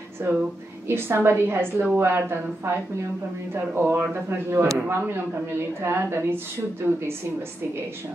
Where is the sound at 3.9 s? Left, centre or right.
Right.